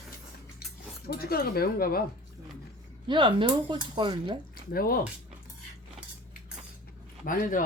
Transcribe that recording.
고춧가루가 매운가 봐. 얘 안 매운 고춧가루인데? 매워. 마늘 들어.